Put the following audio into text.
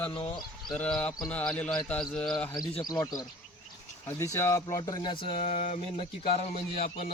मित्रांनो, तर आपण आलेलो आहेत आज हळदीच्या प्लॉटवर. हळदीच्या प्लॉटवर येण्याचं मेन नक्की कारण म्हणजे आपण.